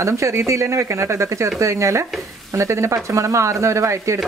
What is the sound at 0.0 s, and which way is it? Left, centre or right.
Speech, right.